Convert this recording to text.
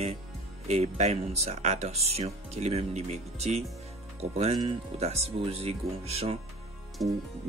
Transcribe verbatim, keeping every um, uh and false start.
E bay moun sa atansyon ke li menm li merite, konprann, ou ta sipoze gon jan pou.